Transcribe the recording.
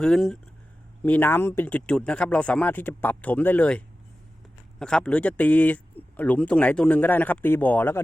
พื้น มีน้ำเป็นจุดๆนะครับ เราสามารถที่จะปรับถมได้เลย นะครับ หรือจะตีหลุมตรงไหนตรงหนึ่งก็ได้นะครับ ตีบ่อแล้วก็